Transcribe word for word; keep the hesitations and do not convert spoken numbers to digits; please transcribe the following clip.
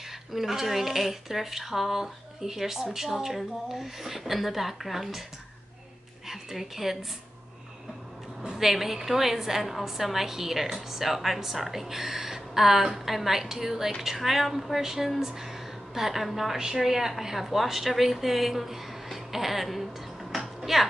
I'm gonna be doing a thrift haul. If you hear some children in the background, I have three kids. They make noise, and also my heater, so I'm sorry. Um, I might do like try on portions, but I'm not sure yet. I have washed everything, and yeah.